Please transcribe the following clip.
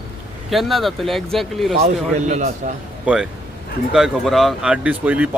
केन्ना जातले एक्झॅक्टली रस्ते? पावस गेल्लेलो आसा. पळय, तुमकांय खबर आहा, 8 दीस पयलीं.